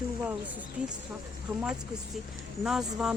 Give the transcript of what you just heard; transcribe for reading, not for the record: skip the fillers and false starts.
Увагу суспільства, громадськості, нас з вами.